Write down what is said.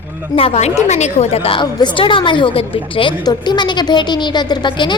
ನಾವು ಆಂಟಿ ಮನೆಗೆ ಹೋದಾಗ ವಿಸ್ಟಾಡೋಮಲ್ಲಿ ಹೋಗೋದು ಬಿಟ್ಟರೆ ತೊಟ್ಟಿ ಮನೆಗೆ ಭೇಟಿ ನೀಡೋದ್ರ ಬಗ್ಗೆನೇ.